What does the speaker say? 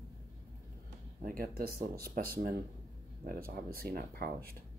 I got this little specimen that is obviously not polished.